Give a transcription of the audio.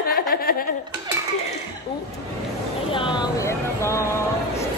Hey y'all, we in the mall.